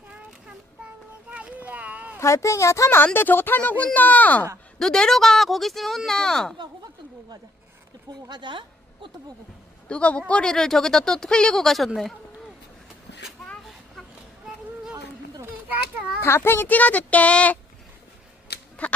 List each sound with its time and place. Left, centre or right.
1.3 s a sound: centre
2.1 s a woman's voice: left
3.0 s speech: left
4.7 s speech: centre
8.3 s a woman's voice: right
9.8 s speech: centre
13.4 s a sound: centre
15.4 s children playing: right
16.2 s a child's voice: left
16.6 s speech: left
18.8 s duck: centre